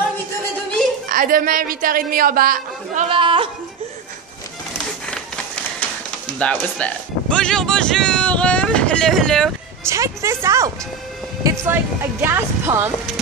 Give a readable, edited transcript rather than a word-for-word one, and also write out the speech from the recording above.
8h30. À demain, 8h30 en bas. Au revoir. That was that. Bonjour, bonjour. Hello, hello. Check this out. It's like a gas pump.